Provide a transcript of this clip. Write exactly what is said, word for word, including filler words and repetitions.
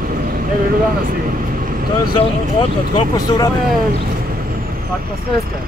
Nedelju dana sigurno. To je za otpad, koliko ste uradili? To je atmosferska.